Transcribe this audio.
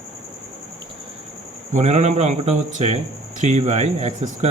15 নম্বর অঙ্কটা হচ্ছে 3 by x square.